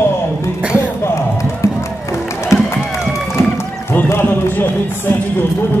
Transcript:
De Corumbá. Fundada no dia 27 de outubro.